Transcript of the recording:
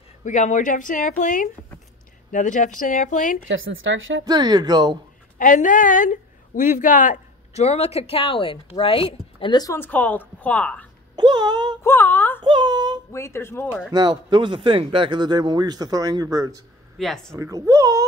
We got more Jefferson Airplane. Another Jefferson Airplane. Jefferson Starship. There you go. And then we've got Jorma Kaukonen, right? And this one's called Qua. Qua. Qua. Qua. Wait, there's more. Now, there was a thing back in the day when we used to throw Angry Birds. Yes. And we'd go, whoa.